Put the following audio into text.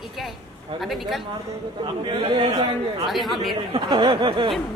ये क्या है? अबे निकल। अरे हाँ मेरे।